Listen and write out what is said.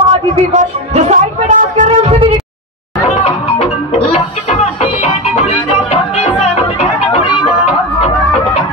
Party people जो side पे dance कर रहे हैं उनसे भी।